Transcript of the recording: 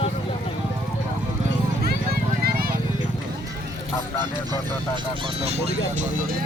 আপনাদের কত টাকা, কত পয়সা, কত।